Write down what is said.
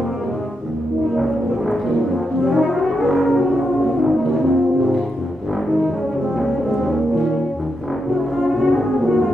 (no speech)